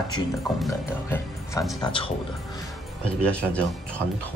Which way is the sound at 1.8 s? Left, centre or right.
Centre.